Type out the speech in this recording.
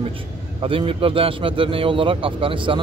Kadim Yurtlar Dayanışma Derneği olarak Afganistan'ın